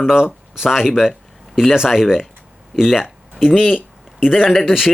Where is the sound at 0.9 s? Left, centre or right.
Centre.